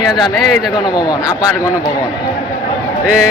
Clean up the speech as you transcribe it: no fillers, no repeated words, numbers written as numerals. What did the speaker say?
নিয়ে যান। এই যে গণভবন, আপার গণভবন।